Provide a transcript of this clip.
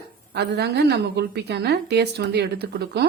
அதுதாங்க நம்ம குல்பிக்கான டேஸ்ட் வந்து எடுத்து கொடுக்கும்.